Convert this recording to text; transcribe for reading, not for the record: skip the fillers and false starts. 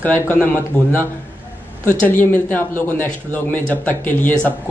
Subscribe करना मत भूलना। तो चलिए मिलते हैं आप लोगों को नेक्स्ट व्लॉग में, जब तक के लिए सबको।